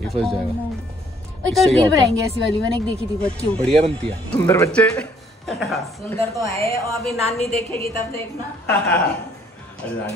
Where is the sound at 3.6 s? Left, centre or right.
Centre.